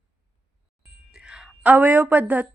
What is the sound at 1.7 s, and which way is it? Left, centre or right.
Speech, right.